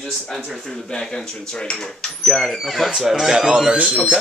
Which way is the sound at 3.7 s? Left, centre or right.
Right.